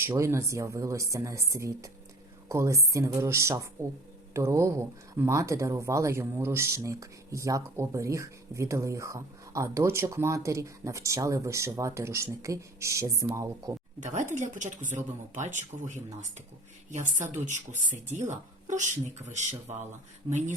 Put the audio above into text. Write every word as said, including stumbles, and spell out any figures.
Щойно з'явилося на світ. Коли син вирушав у дорогу, мати дарувала йому рушник, як оберіг від лиха, а дочок матері навчали вишивати рушники ще змалку. Давайте для початку зробимо пальчикову гімнастику. Я в садочку сиділа, рушник вишивала. Мені